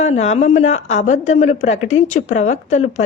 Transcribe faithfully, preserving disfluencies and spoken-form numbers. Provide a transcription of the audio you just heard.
నామమున అబద్ధములు ప్రకటించు ప్రవక్తలు.